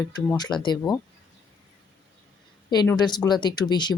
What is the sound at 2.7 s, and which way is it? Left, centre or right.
Speech, centre.